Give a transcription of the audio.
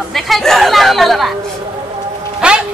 देखै तो लाल लाल बा।